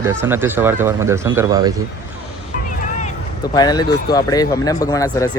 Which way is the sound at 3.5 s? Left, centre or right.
Centre.